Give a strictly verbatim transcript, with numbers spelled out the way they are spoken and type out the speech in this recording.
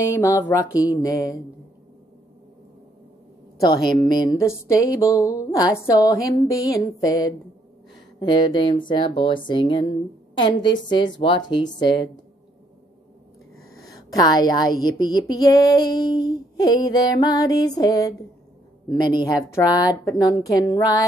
Name of Rocky Ned. Saw him in the stable, I saw him being fed. Heard him a boy singing, and this is what he said. Ki yippee yippee yay, hey there Marty's head. Many have tried, but none can ride.